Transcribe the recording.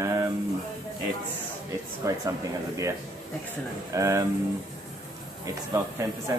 It's quite something as a beer. Excellent. It's about 10%